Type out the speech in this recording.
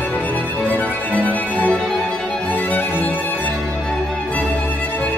(no speech)